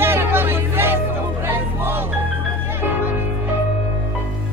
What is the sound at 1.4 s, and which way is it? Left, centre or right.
Music, right.